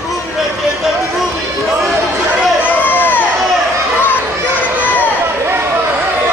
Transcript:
Moving right there, you gotta be moving.